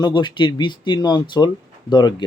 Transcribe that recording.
জনগোষ্ঠীর বিস্তীর্ণ অঞ্চল দরগ্রাম।